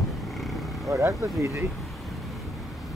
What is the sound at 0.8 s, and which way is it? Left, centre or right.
Speech, right.